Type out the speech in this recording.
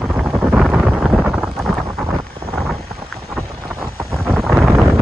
(no speech)